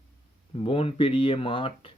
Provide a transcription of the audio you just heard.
বন পেরিয়ে মাঠ।